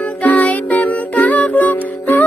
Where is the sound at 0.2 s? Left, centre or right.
Left.